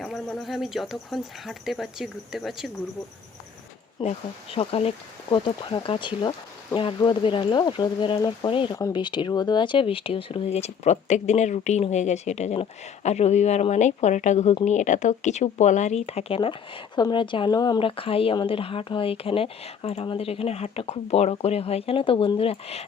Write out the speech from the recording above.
আমার মনে হয় আমি যতক্ষণ হাঁটতে পারছি, ঘুরতে পারছি, ঘুরবো। দেখো সকালে কত ফাঁকা ছিল, আর রোদ বেরালো, রোদ বেরানোর পরে এরকম বৃষ্টি, রোদও আছে বৃষ্টিও শুরু হয়ে গেছে। প্রত্যেক দিনের রুটিন হয়ে গেছে এটা যেন। আর রবিবার মানেই পরোটা ঘুগনি, এটা তো কিছু বলারই থাকে না। তোমরা জানো আমরা খাই, আমাদের হাট হয় এখানে, আর আমাদের এখানে হাটটা খুব বড় করে হয় জানো তো বন্ধুরা।